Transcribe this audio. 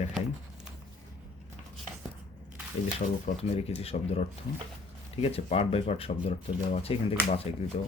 দেখাই। এই যে সর্বপ্রথমে রেখেছি শব্দের অর্থ, ঠিক আছে, part by part শব্দের অর্থ দেওয়া আছে। এখান থেকে বাছাইকৃত।